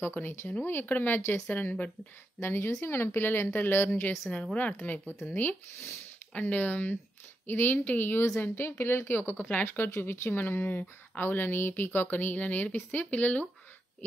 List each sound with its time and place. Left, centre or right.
0.0 s speech: left
2.4 s speech: left
9.4 s speech: left
9.9 s speech: left